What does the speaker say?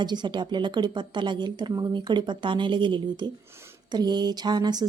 भाजीसाठी आपल्याला कढीपत्ता लागेल, तर मग मी कढीपत्ता आणायला गेलेली होती. तर हे छान असं.